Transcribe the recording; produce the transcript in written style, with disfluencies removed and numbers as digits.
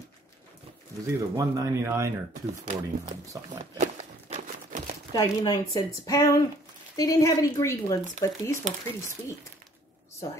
It was either $1.99 or $2.49, something like that. 99 cents a pound. They didn't have any green ones, but these were pretty sweet. So I